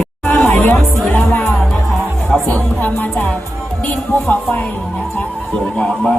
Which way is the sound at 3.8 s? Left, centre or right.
Left.